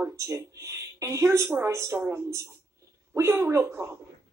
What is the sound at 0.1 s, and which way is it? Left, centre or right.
A woman's voice, right.